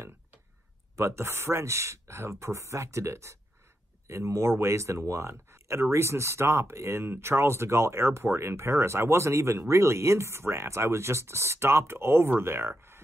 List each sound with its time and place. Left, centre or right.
0.9 s speech: right